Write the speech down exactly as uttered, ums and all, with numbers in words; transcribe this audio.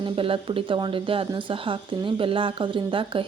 ಬೆಲ್ಲದ ಪುಡಿ ತೊಗೊಂಡಿದ್ದೆ, ಅದನ್ನು ಸಹ ಹಾಕ್ತೀನಿ. ಬೆಲ್ಲ ಹಾಕೋದ್ರಿಂದ ಕಹಿ.